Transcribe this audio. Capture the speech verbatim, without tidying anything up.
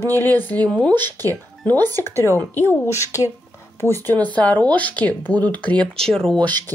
Не лезли мушки, носик трем и ушки. Пусть у носорожки будут крепче рожки.